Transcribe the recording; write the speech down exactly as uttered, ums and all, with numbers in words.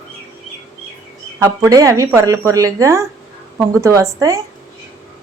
అప్పుడే అవి పొరలు పొరలుగా పొంగుతూ వస్తాయి.